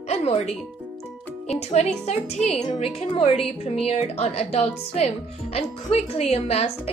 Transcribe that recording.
and Morty. In 2013, Rick and Morty premiered on Adult Swim and quickly amassed a